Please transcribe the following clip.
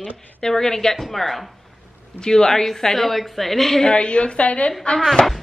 That we're going to get tomorrow. Are you excited? So excited. Are you excited? Uh-huh.